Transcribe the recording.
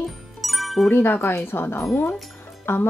모리나가에서 나온